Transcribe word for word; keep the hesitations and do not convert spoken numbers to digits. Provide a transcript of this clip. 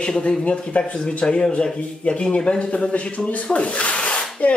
Się do tej wgniotki tak przyzwyczaiłem, że jak jej, jak jej nie będzie, to będę się czuł nieswojo. Nie.